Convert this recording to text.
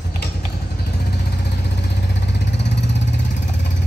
(no speech)